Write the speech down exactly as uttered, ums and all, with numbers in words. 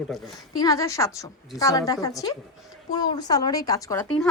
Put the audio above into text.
টাকা। তিন হাজার সাতশো। কালার দেখাচ্ছি, পুরো সালোয়ারেই কাজ করা, তিন।